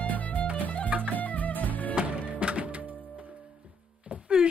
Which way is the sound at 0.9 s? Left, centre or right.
Right.